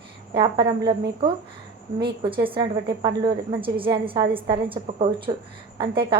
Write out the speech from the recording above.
వ్యాపారంలో మీకు చేస్తున్నటువంటి పనులు మంచి విజయాన్ని సాధిస్తారని చెప్పుకోవచ్చు. అంతేకాకుండా.